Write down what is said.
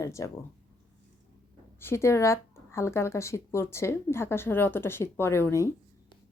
যাব। শীতের রাত, হালকা হালকা শীত পড়ছে, ঢাকা শহরে অতটা শীত পড়েও নেই।